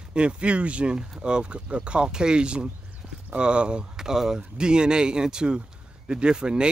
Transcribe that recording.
infusion of Caucasian DNA into the different